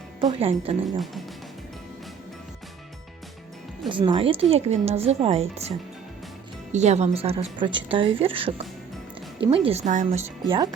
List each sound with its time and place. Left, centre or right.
0.2 s a woman's voice: right
0.9 s speech: centre
3.8 s a woman's voice: centre
6.7 s a woman's voice: right